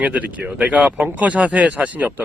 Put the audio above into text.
해드릴게요. 내가 벙커샷에 자신이 없다.